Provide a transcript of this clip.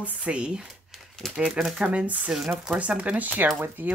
See if they're going to come in soon. Of course, I'm going to share with you.